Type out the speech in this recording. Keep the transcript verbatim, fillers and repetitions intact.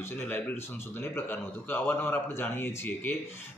છે અને લાઇબ્રેરી સંશોધન એ પ્રકારનું હતું કે અવારનવાર આપણે જાણીએ છીએ કે.